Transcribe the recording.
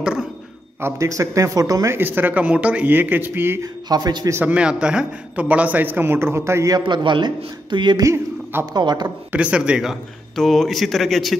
Motor आप देख सकते हैं फोटो में, इस तरह का मोटर ये 1 HP, half HP सब में आता है। तो बड़ा साइज़ का मोटर होता है, ये आप लगवा लें तो ये भी आपका वाटर प्रेशर देगा। तो इसी तरह की अच्छी।